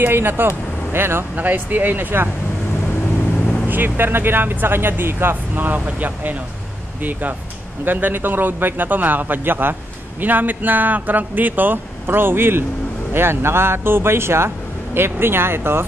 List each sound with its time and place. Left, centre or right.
0.0 s speech: right
1.3 s speech: right
3.6 s speech: right